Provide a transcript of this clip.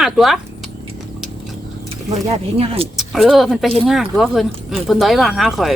ตัว บ่ยายไปเฮ็ดงาน เออเพิ่นไปเฮ็ดงานตัวเพิ่นเพิ่นด้อยมาหาข่อย